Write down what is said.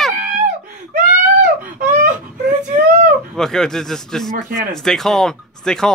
No! Oh, what do I do? Look, just more cannons. Stay calm. Stay calm.